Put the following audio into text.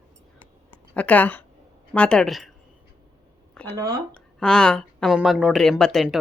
ಅಕ್ಕ, ಮಾತಾಡ್ರಿ. ಹಲೋ. ಹಾಂ, ನಮ್ಮಮ್ಮಗೆ ನೋಡ್ರಿ 88.